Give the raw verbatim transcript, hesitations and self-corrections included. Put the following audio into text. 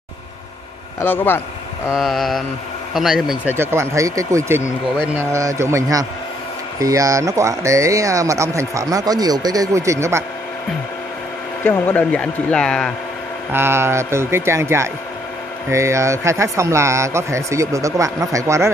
Hello các bạn, à, hôm nay thì mình sẽ cho các bạn thấy cái quy trình của bên uh, chỗ mình ha. Thì uh, nó có để uh, mật ong thành phẩm nó có nhiều cái, cái quy trình các bạn, chứ không có đơn giản chỉ là à, từ cái trang trại thì uh, khai thác xong là có thể sử dụng được đâu các bạn. Nó phải qua rất là